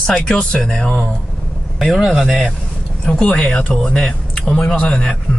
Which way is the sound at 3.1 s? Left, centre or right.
Left.